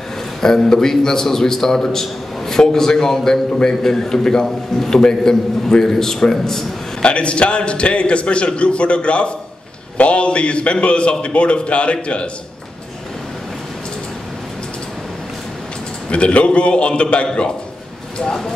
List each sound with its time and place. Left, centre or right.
0.4 s a man's voice: centre
7.0 s a man's voice: left
16.1 s a man's voice: left
18.2 s a man's voice: centre